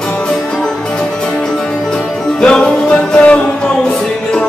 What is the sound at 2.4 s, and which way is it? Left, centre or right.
Music, centre.